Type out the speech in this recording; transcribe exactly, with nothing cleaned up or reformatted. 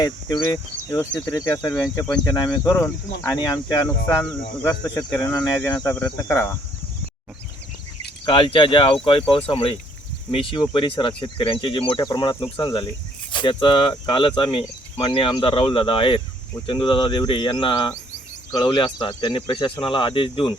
आहेत तेवढे व्यवस्थितरित्या सर्वांचे पंचनामे करून आणि आमच्या नुकसानग्रस्त शेतकऱ्यांना न्याय देण्याचा प्रयत्न करावा. कालच्या ज्या अवकाळी पावसामुळे मेशी व परिसरात शेतकऱ्यांचे जे मोठ्या प्रमाणात नुकसान झाले, त्याचा कालच आम्ही माननीय आमदार राहुलदादा आहेर व चंदूदादा देवरे यांना कळवले असता त्यांनी प्रशासनाला आदेश देऊन.